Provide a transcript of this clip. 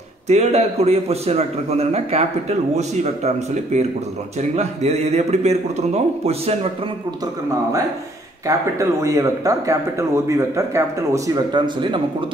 தேடக்கூடிய பொசிஷன் வெக்டருக்கு வந்து என்னன்னா கேபிட்டல் ஓசி வெக்டார்னு சொல்லி பேர் கொடுத்துருக்கோம். சரிங்களா? இது எப்படி பேர் கொடுத்துருந்தோம்? Position வெக்டர்னு கொடுத்துருக்கறனால capital OA vector, capital OB vector, capital OC வெக்டார்னு சொல்லி நம்ம கொடுத்து.